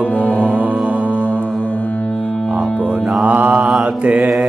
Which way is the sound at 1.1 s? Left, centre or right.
Left.